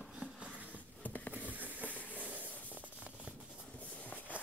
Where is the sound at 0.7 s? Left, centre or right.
Left.